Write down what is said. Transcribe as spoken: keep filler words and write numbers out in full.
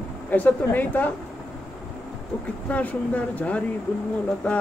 ऐसा तो नहीं था। तो कितना सुंदर झाड़ी गुल्म लता।